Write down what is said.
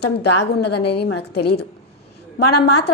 దాగున్నదనేది మనకు తెలియదు. మనం మాత్రం.